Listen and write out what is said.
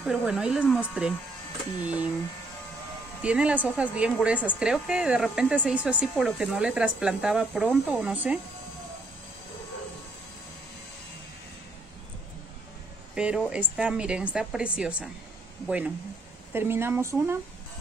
Pero bueno, ahí les mostré. Y tiene las hojas bien gruesas. Creo que de repente se hizo así por lo que no le trasplantaba pronto o no sé. Pero está, miren, está preciosa. Bueno, terminamos una.